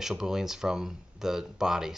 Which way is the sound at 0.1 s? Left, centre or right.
Centre.